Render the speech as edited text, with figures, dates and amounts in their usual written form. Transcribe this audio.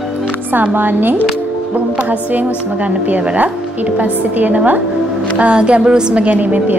සාමාන්‍යයෙන් බොහොම පහසුවෙන් හුස්ම ගන්න පියවරක්. ඊට පස්සේ තියෙනවා ගැඹුරු හුස්ම ගැනීමේ පියවර.